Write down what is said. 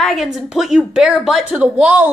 Dragons and put you bare butt to the wall.